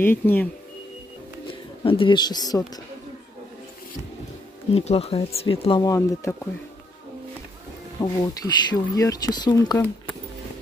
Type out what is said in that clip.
Летние. 2600. Неплохая, цвет лаванды такой. Вот еще ярче сумка.